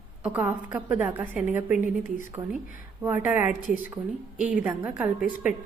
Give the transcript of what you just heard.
ఒక half cup దాకా శనగపిండిని తీసుకొని వాటర్ యాడ్ చేసుకొని ఈ విధంగా కలిపేసి.